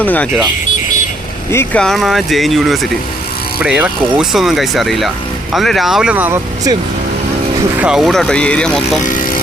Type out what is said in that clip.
ഒന്ന് കാണിച്ചു തരാം. ഈ കാണാൻ ജെയിൻ യൂണിവേഴ്സിറ്റി. ഇവിടെ ഏതാ കോഴ്സൊന്നും കഴിച്ചറിയില്ല. അതിന് രാവിലെ നിറച്ച് ക്രൗഡാട്ടോ ഈ ഏരിയ മൊത്തം.